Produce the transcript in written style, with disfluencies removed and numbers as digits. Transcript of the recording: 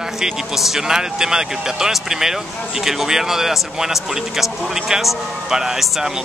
Y posicionar el tema de que el peatón es primero y que el gobierno debe hacer buenas políticas públicas para esta